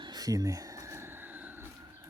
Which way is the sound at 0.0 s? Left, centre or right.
Right.